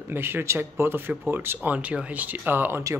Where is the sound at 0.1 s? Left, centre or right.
Right.